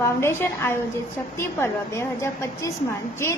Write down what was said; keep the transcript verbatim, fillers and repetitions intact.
Foundation આયોજિત શક્તિ પર્વ બે હજાર પચીસમાં જે.